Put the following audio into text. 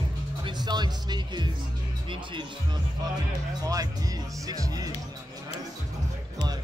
I've been selling sneakers vintage for fucking 5 years, 6 years now, you know? Like,